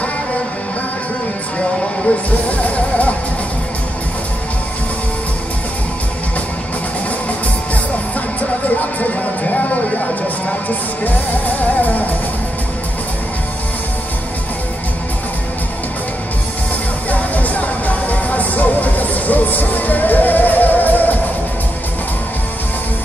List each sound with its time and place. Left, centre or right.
2.6 s music: left
8.6 s a sound: left
17.1 s music: left